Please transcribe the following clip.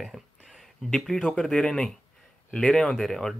हैं। डिप्लीट होकर दे रहे नहीं, ले रहे हैं और दे रहे हैं। और।